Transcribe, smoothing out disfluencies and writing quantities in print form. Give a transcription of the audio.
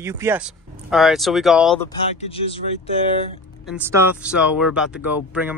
UPS. All right, so we got all the packages right there and stuff. So we're about to go bring them.